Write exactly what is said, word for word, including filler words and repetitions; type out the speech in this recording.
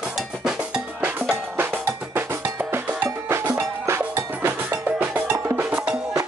(no speech)